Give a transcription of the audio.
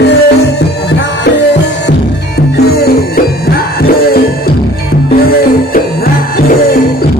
(no speech)